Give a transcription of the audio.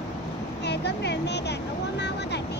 咁養咩嘅？狗啊、貓啊定係？